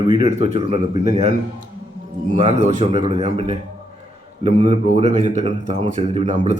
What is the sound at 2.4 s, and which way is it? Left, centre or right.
Speech, right.